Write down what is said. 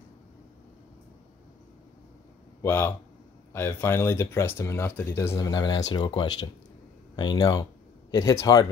Wow. I have finally depressed him enough that he doesn't even have an answer to a question. I know. It hits hard.